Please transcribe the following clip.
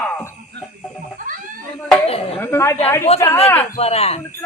அது அடிச்சா போறேன்.